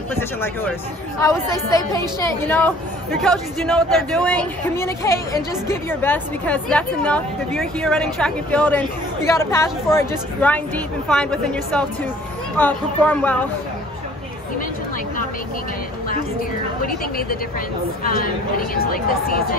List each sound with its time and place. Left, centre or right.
0.1 s speech: centre
16.8 s speech: left